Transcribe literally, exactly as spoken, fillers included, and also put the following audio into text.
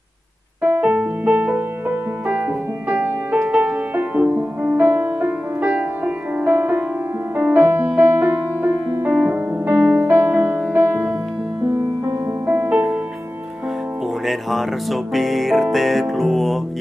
Unen harso piirteet luo.